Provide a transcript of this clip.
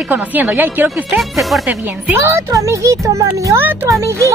Conociendo ya y quiero que usted se porte bien, ¿sí? Otro amiguito, mami, otro amiguito.